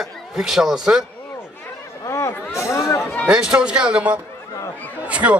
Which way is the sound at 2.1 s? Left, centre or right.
Left.